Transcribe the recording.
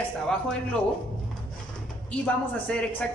Hasta abajo del globo y vamos a hacer exactamente.